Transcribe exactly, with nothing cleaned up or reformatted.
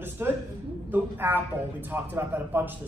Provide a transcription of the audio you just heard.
Understood? The apple, we talked about that a bunch this.